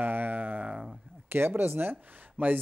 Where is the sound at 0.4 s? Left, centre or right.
Right.